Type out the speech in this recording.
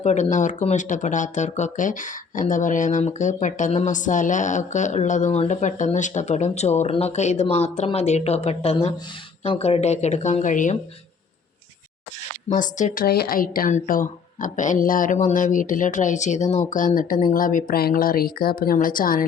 ഇഷ്ടപ്പെടുന്നവർക്കും ഇഷ്ടപ്പെടാത്തവർക്കൊക്കെ എന്താ പറയുക, നമുക്ക് പെട്ടെന്ന് മസാല ഒക്കെ ഉള്ളത് കൊണ്ട് പെട്ടെന്ന് ഇഷ്ടപ്പെടും. ചോറിനൊക്കെ ഇത് മാത്രം മതി കേട്ടോ, പെട്ടെന്ന് നമുക്ക് റെഡിയാക്കി എടുക്കാൻ കഴിയും. മസ്റ്റ് ട്രൈ ഐറ്റാണ് കേട്ടോ. അപ്പോൾ എല്ലാവരും ഒന്ന് വീട്ടിൽ ട്രൈ ചെയ്ത് നോക്കുക, എന്നിട്ട് നിങ്ങളെ അഭിപ്രായങ്ങൾ അറിയിക്കുക. അപ്പോൾ നമ്മളെ ചാനൽ.